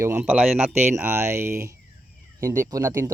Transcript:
Yung ampalaya natin ay hindi po natin to.